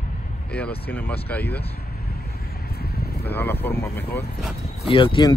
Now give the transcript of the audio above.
Ella las tiene más caídas, le da la forma mejor. Y él tiende.